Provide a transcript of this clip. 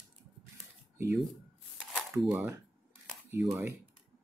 U 2R UI.